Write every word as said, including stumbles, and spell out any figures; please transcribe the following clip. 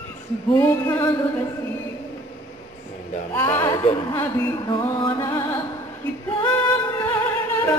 Subukan lutasin. Ang dami tao dyan. Sinabi na kitang.